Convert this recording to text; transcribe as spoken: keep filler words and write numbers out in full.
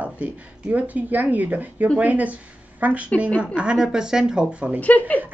Healthy. You're too young. You do, your brain is functioning a hundred percent, hopefully.